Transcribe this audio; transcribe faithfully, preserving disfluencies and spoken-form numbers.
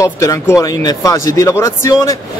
Software ancora in fase di lavorazione.